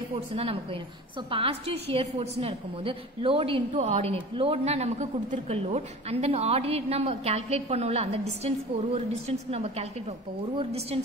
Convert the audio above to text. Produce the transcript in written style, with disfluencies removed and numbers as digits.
Force தான் நமக்கு வேணும். So positive shear ஃபோர்ஸ்னு இருக்கும்போது load into ordinate. லோட்னா நமக்கு கொடுத்துருக்க load, and then ordinate நம்ம கால்குலேட் பண்ணோம்ல, அந்த டிஸ்டன்ஸ்க்கு ஒரு ஒரு டிஸ்டன்ஸ்க்கு நம்ம கால்குலேட் பண்ணோம். இப்போ ஒரு ஒரு டிஸ்டன்ஸ்.